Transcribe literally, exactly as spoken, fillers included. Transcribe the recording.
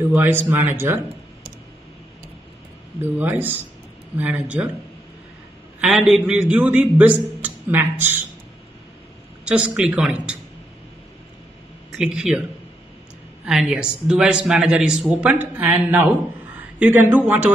Device manager, device manager, and it will give the best match. Just click on it. Click here, and yes, device manager is opened, and now you can do whatever.